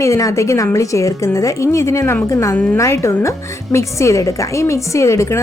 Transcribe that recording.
ഇതിനകത്തേക്ക് നമ്മൾ ചേർക്കുന്നത്. ഇനി ഇതിനെ നമുക്ക് നന്നായിട്ടൊന്ന് മിക്സ് ചെയ്തെടുക്കാം. ഈ മിക്സ് ചെയ്തെടുക്കുന്നത്.